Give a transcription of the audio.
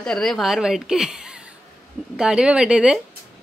कर रहे बाहर बैठ के, गाड़ी में बैठे थे।